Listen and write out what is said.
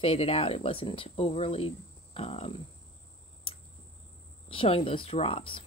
Faded out. It wasn't overly showing those drops.